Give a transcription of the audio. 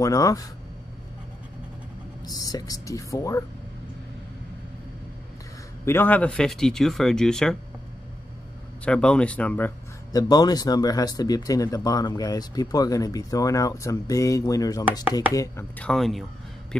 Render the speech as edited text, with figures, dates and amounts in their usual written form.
One off. 64. We don't have a 52 for a juicer. It's our bonus number. The bonus number has to be obtained at the bottom, guys. People are going to be throwing out some big winners on this ticket. I'm telling you.